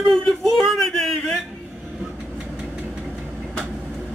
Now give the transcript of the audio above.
Move to Florida, David!